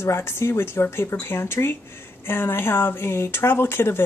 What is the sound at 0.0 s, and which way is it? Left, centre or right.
Speech, left.